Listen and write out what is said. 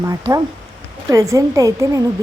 అన్నమాట. ప్రజెంట్ అయితే నేను.